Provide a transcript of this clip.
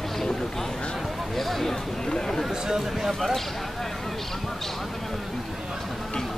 No sé dónde me iba a parar.